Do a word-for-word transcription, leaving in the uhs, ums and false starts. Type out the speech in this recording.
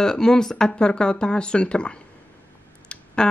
Mums atperka tą siuntimą.